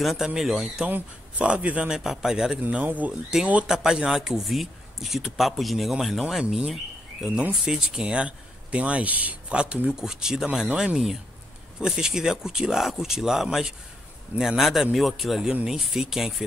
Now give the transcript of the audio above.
Tá melhor. Então, só avisando aí pra rapaziada que não vou. Tem outra página lá que eu vi, escrito Papo de Negão, mas não é minha. Eu não sei de quem é. Tem umas 4 mil curtidas, mas não é minha. Se vocês quiserem curtir lá, curtir lá, mas não é nada meu aquilo ali. Eu nem sei quem é que fez.